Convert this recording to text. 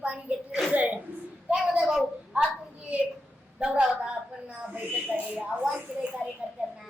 पाणी घेतलेलंच आहे. काय म्हणताय भाऊ, आज तुमची दौरा होता, आपण बैठक झाली, आव्हान केलंय कार्यकर्त्यांना.